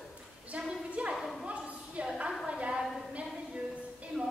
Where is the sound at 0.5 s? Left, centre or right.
Right.